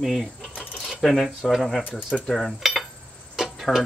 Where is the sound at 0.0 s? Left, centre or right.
Centre.